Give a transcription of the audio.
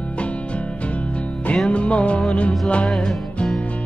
In the morning's light.